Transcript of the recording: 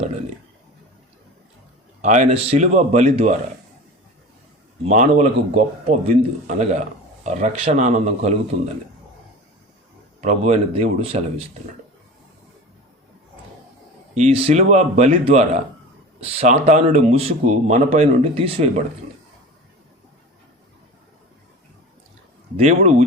ఆయన శిలువ బలి ద్వారా మానవులకు గొప్ప విందు అనగా రక్షణానందం కలుగుతుందని ప్రభు అయిన దేవుడు సెలవిస్తున్నాడు. ఈ శిలువ బలి ద్వారా సాతానుడి ముసుగు మనపై నుండి తీసివేయబడుతుంది. దేవుడు.